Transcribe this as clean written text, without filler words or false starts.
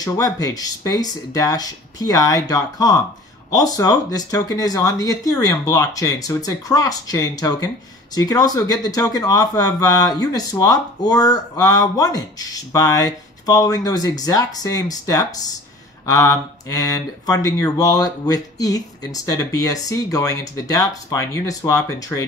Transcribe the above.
Webpage, space-pi.com. Also, this token is on the Ethereum blockchain, so it's a cross-chain token. So you can also get the token off of Uniswap or 1inch by following those exact same steps and funding your wallet with ETH instead of BSC, going into the dApps, find Uniswap and trade